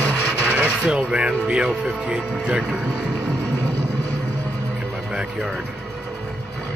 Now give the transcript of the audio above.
My Excelvan BL58 projector in my backyard.